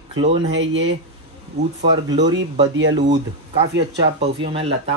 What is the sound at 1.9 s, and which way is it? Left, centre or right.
Speech, centre.